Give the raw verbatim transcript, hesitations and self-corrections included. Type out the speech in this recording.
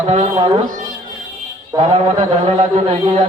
সাধারণ মানুষ বাবার মাথায় জল ঢালার জন্য এগিয়ে যাচ্ছে।